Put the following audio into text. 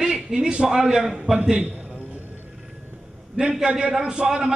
Ini soal yang penting. Dan kajian dalam soal.